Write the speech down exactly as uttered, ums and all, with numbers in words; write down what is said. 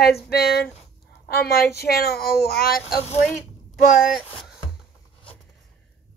Has been on my channel a lot of late, but.